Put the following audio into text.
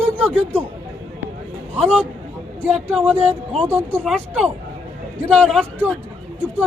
কিন্তু ভারত যে একটা আমাদের গণতন্ত্র রাষ্ট্র, যেটা রাষ্ট্র যুক্তরাষ্ট্র।